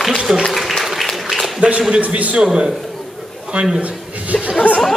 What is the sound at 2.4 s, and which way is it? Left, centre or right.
Speech, centre.